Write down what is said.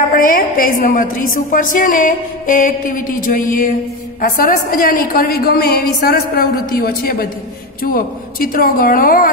આપણે page number 30 ઉપર છે ને એ એક્ટિવિટી જોઈએ. આ સરસ મજાની, કરવી ગમે એવી સરસ પ્રવૃત્તિઓ છે બધી. જુઓ, ચિત્રો ગણો.